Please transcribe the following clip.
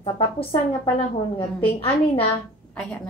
Katapusan nga panahon nga ting ani na. Ay na.